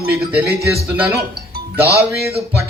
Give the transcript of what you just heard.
మీకు తెలియజేస్తున్నాను. దావీదు.